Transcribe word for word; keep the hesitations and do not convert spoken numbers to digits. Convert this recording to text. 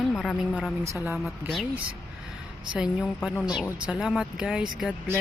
Maraming maraming salamat guys sa inyong panonood. Salamat guys. God bless.